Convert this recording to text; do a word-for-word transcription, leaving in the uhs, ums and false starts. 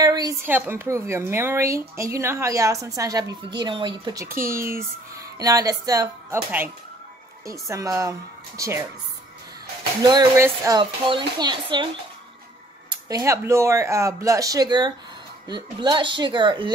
Cherries help improve your memory. And you know how y'all sometimes y'all be forgetting where you put your keys and all that stuff. Okay, eat some um, cherries. Lower risk of colon cancer. They help lower uh, blood sugar, blood sugar.